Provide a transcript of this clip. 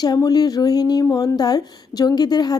শ্যামলীর রোহিণী মন্দার জঙ্গিদের হাতে।